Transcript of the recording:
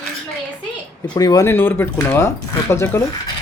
దీంట్లో వేసి ఇప్పుడు ఇవన్నీ నూరు పెట్టుకున్నావా చెక్కలు చెక్కలు?